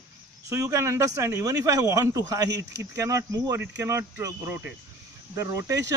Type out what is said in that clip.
So you can understand, even if I want to, it cannot move or it cannot rotate. The rotation.